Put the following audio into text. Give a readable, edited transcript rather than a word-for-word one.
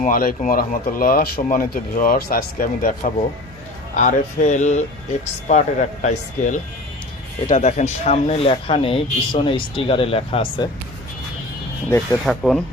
আলাইকুম রহমতুল্লাহ। সম্মানিত ভিউয়ার্স, আজকে আমি দেখাবো আরএফএল এক্সপার্টের একটা স্কেল। এটা দেখেন, সামনে লেখা নেই, পিছনে স্টিকারে লেখা আছে, দেখতে থাকুন।